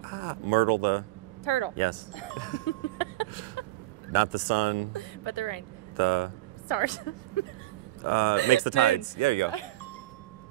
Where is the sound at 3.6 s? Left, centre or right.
Left.